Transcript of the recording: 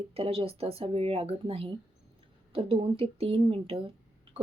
त्याला जास्त असा वेळ लागत नाही. तर 2 ते 3 मिनटं.